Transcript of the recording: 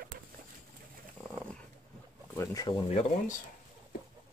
Go ahead and try one of the other ones.